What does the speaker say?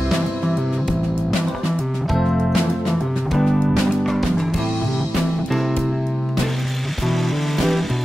(no speech)